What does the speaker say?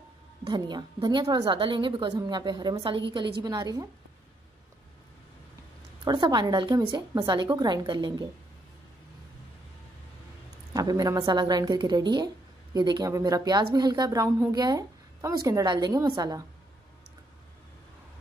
धनिया। धनिया थोड़ा ज़्यादा लेंगे because हम यहाँ पे हरे मसाले की कलेजी बना रहे हैं। थोड़ा सा पानी डाल के हम इसे मसाले को ग्राइंड कर लेंगे। यहाँ पे मेरा मसाला ग्राइंड करके रेडी है। ये देखिए यहाँ पे मेरा प्याज भी हल्का ब्राउन हो गया है, तो हम इसके अंदर डाल देंगे मसाला।